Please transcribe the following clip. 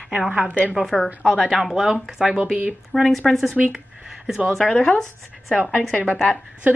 And I'll have the info for all that down below because I will be running sprints this week as well as our other hosts. So I'm excited about that. So.